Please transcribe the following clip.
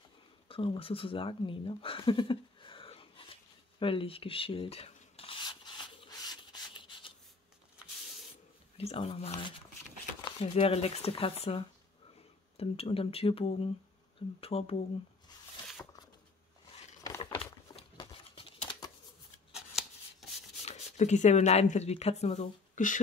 So, was du zu sagen? Nee, ne? Völlig geschillt. Die ist auch nochmal eine sehr relaxte Katze. Unterm Türbogen, dem Torbogen. Wirklich sehr beneidenswert, wie die Katzen immer so geschillt.